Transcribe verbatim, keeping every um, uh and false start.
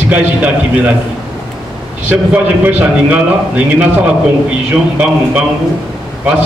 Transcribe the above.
Esika Juda akimelaki. C'est pourquoi je prêche en lingala. Ndenge nasala conclusion mbangu mbangu. Parce.